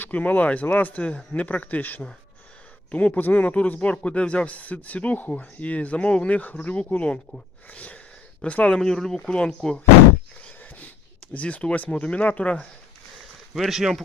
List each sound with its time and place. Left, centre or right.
0.0 s speech: left
8.7 s speech: centre
10.6 s a sound: left
11.3 s speech: left
13.5 s speech: centre